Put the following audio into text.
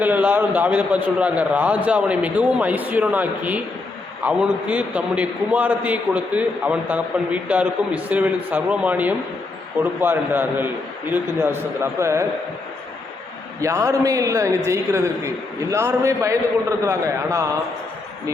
எல்லாரும் தாவீதை பார்த்து சொல்றாங்க, ராஜா அவனை மிகவும் ஐஸ்வர்யனாக்கி அவனுக்கு தம்முடைய குமாரத்தியை கொடுத்து அவன் தகப்பன் வீட்டாருக்கும் இஸ்ரவேலுக்கு சர்வமானியம் கொடுப்பார் என்றார்கள். 25 வருஷத்துல. அப்ப யாருமே இல்லை இங்கே ஜெயிக்கிறதற்கு, எல்லாருமே பயந்து கொண்டிருக்கிறாங்க. ஆனா நீ